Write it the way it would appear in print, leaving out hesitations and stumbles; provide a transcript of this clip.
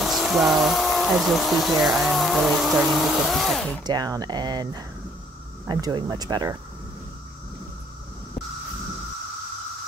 Well, as you'll see here, I'm really starting to get the technique down and I'm doing much better.